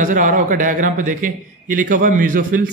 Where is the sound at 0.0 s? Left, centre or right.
Right.